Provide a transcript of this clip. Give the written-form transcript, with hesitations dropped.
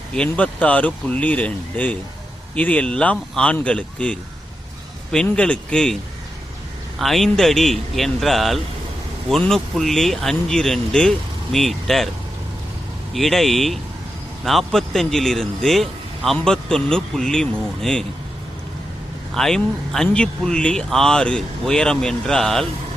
86.2. இது எல்லாம் ஆண்களுக்கு. பெண்களுக்கு 5 அடி என்றால் 1.52 மீட்டர். எடை 45இலிருந்து 51.3. 5.6 உயரம் என்றால்.